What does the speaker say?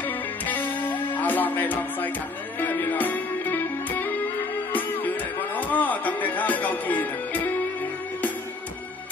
เอาลองได้ลองใส่กันเลยพี่น้อง อยู่ได้บ่เนาะตั้งแต่ข้าวเกากีนะ